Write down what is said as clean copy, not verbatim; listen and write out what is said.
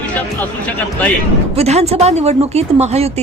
असू शकत नाही. विधानसभा निवडणुकीत महायुती.